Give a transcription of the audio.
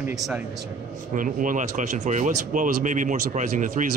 Be exciting this year. And one last question for you. What was maybe more surprising, the 3-0